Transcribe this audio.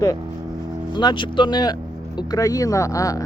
Начебто не Україна, а